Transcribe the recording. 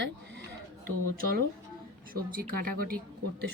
তো চলো সবজি কাটাকাটি করতে।